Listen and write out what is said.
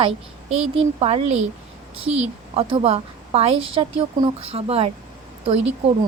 তাই এই দিন পারলে ক্ষীর অথবা পায়েস জাতীয় কোনো খাবার তৈরি করুন।